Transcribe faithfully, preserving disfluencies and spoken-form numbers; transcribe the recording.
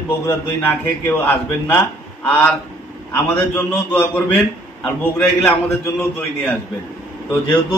বগুড়ার দই না খেয়ে কেউ আসবেন না। আর আমাদের জন্য দোয়া করবেন, আর বগুড়ায় গেলে আমাদের জন্য দই নিয়ে আসবেন। তো যেহেতু।